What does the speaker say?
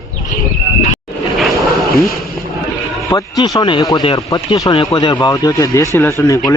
2571, 2571 ભાવ થયો છે દેશી લસણની ક્વોલિટી.